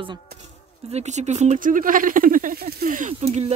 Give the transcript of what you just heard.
Bize küçük bir fındıkçılık var. Bu güller.